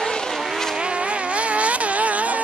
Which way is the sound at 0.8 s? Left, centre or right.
Right.